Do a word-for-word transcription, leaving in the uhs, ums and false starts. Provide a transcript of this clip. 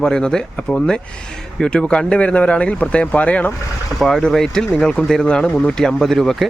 പറയുന്നത്. അപ്പോൾ ഒന്ന് യൂട്യൂബ് കണ്ടുവരുന്നവരാണെങ്കിൽ പ്രത്യേകം പറയണം. അപ്പോൾ ആ ഒരു റേറ്റിൽ നിങ്ങൾക്കും തരുന്നതാണ് മുന്നൂറ്റി അമ്പത് രൂപക്ക്.